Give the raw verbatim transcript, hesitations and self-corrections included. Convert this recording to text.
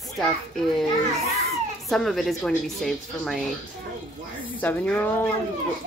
Stuff is, some of it is going to be saved for my seven-year-old.